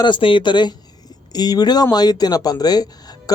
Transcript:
ಸ್ನೇಹಿತರೆ, ಈ ವಿಡಿಯೋದ ಮಾಹಿತಿ ಏನಪ್ಪ ಅಂದರೆ.